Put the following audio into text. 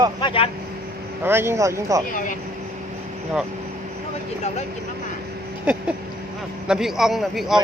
มาจาน เอามากินข้าวกินข้าว นี่เอายัง กินข้าว เราไปกินเราเลยกินน้ำหมา น้ำพริกอ่องน้ำพริกอ่อง